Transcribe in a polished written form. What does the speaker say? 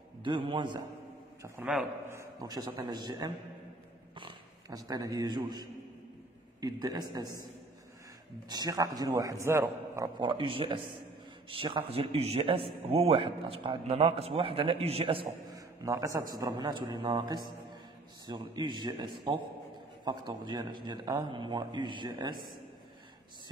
2 moins 1. متفقين معايا؟ Donc شنو تعطينا gm؟ غتعطينا هي جوج UDSS، الاشتقاق ديال واحد zéro par rapport UGS، الاشتقاق ديال UGS هو واحد، غتبقى عندنا ناقص واحد على UGSO، ناقص تضرب هنا تولي ناقص sur UGSO facteur ديال 1 moins UGS.